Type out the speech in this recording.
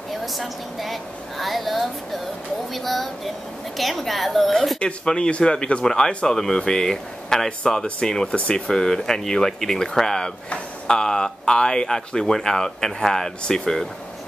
It was something that I loved, the movie loved, and the camera guy loved. It's funny you say that because when I saw the movie and I saw the scene with the seafood and you like eating the crab, I actually went out and had seafood.